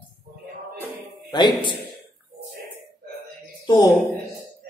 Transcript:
Right. तो।